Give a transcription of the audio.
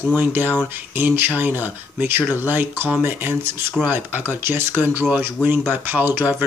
Going down in China. Make sure to like, comment, and subscribe. I got Jessica Andrade winning by piledriver.